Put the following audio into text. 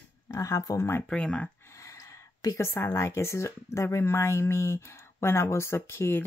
I have on my Prima because I like it. That remind me when I was a kid.